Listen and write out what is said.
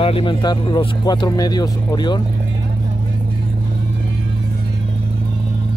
Para alimentar los cuatro medios Orión.